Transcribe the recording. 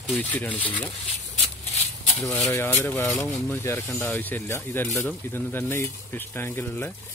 കുഴിച്ചിടുകയാണ് ചെയ്യുക. ഇത് വേറെ യാതൊരു വളവും ഒന്നും ചേർക്കേണ്ട ആവശ്യമില്ല. ഇതെല്ലതും ഇതിന് തന്നെ ഈ ഫിഷ് ടാങ്കിലുള്ള